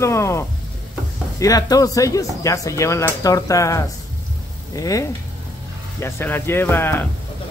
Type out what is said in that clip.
Mira, todos ellos ya se llevan las tortas. ¿Eh? Ya se las llevan.